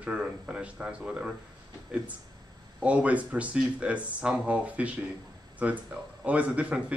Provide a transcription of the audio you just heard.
And Financial Times or whatever, it's always perceived as somehow fishy. So it's always a different thing.